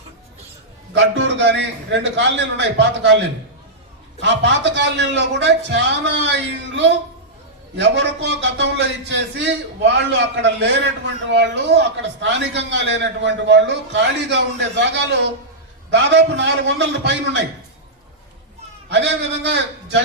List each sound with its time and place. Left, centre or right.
0.9 s a man's voice: right
18.9 s a man's voice: right